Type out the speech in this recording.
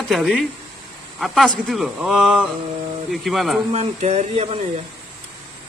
Dari atas gitu loh. Oh, ya gimana? Cuman dari apa nih ya?